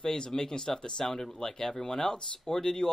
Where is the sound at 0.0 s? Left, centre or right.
Left.